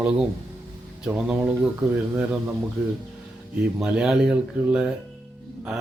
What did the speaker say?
മുളകും ചുവന്ന മുളകും ഒക്കെ വരുന്നേരം നമുക്ക് ഈ മലയാളികൾക്കുള്ള.